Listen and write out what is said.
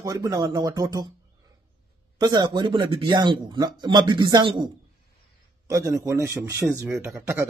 Kuharibu na watoto, pesa ya kuharibu na bibi yangu na mabibi zangu. Ngoja nikuoneshe mshenzi wewe, takataka.